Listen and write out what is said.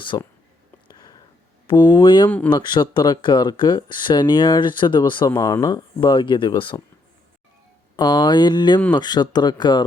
പൂയം നക്ഷത്രക്കാർക്ക് ശനിയാഴ്ച ദിവസമാണ് ഭാഗ്യദിവസം. ആയില്യം നക്ഷത്രക്കാർക്ക്.